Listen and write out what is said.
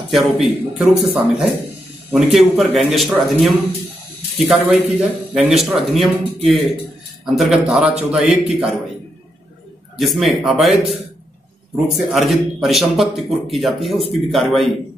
हत्यारोपी मुख्य रूप से शामिल है, उनके ऊपर गैंगस्टर अधिनियम की कार्रवाई की जाए। गैंगस्टर अधिनियम के अंतर्गत धारा 14(1) की कार्रवाई, जिसमें अवैध रूप से अर्जित परिसंपत्ति कुर्क की जाती है, उसकी भी कार्रवाई।